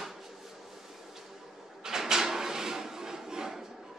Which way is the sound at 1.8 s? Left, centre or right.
Centre.